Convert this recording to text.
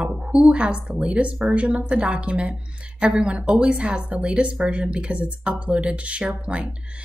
Who has the latest version of the document? Everyone always has the latest version because it's uploaded to SharePoint.